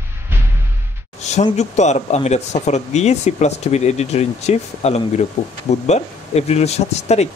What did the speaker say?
সংযুক্ত আরব আমিরাত সফরত গিয়ে সি প্লাস টিভির editor in chief Alamgir Apu. বুধবার এপ্রিলের 27 তারিখ।